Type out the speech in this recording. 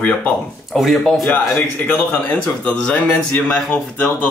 Japan. Over de Japan. Ja, en ik had nog aan Enzo verteld. Er zijn mensen die hebben mij gewoon verteld dat